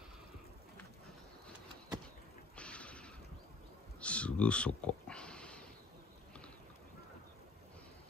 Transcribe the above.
すぐそこ。